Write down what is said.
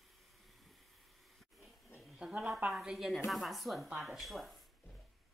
等它腊八，这腌点腊八蒜，扒点蒜。